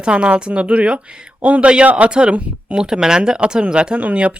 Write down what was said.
Yatağın altında duruyor. Onu da ya atarım. Muhtemelen de atarım zaten. Onu yapacağım.